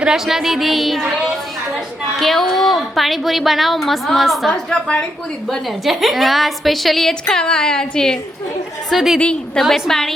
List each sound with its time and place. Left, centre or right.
0.0 s a woman's voice: centre
8.9 s a woman's voice: centre
9.1 s a woman's voice: centre
9.6 s a woman's voice: centre